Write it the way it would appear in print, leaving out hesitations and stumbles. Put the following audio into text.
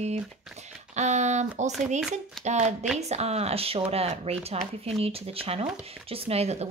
Also, these are a shorter retype. If you're new to the channel, just know that the